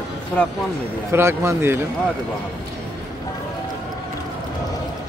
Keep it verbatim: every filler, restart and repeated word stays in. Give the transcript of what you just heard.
Fragman mıydı yani? Fragman diyelim. Hadi bakalım.